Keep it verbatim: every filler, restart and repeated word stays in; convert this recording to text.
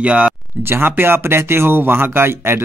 या जहाँ पे आप रहते हो वहाँ का एड्रेस।